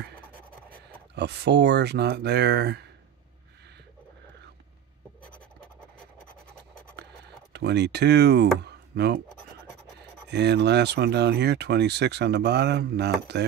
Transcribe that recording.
A 4 is not there. 22, nope. And last one down here, 26 on the bottom, not there.